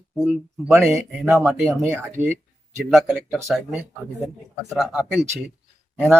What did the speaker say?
પુલ બને એના માટે અમે આજે જિલ્લા કલેક્ટર સાહેબને આવેદનપત્ર આપેલ છે. એના.